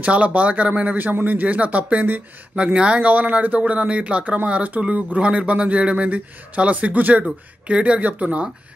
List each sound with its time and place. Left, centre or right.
0.0 s speech: right
0.9 s speech: right
2.5 s speech: centre